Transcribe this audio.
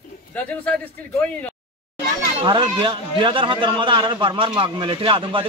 The genocide is still going on. Añárar 2017 mazé añárar Bormar Mog military adongadi.